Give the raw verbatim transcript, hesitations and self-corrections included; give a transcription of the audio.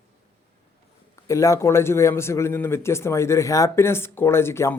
എല്ലാ കോളേജ് ക്യാമ്പസുകളിൽ നിന്നും വ്യത്യസ്തമായി ഇതൊരു happiness college campus.